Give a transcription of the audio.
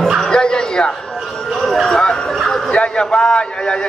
Ya, ya, iya. Ya, ya, Pak. Ya, ya, ya.